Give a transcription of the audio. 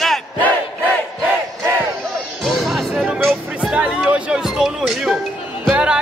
Tô fazendo meu freestyle e hoje eu estou no Rio. Pera.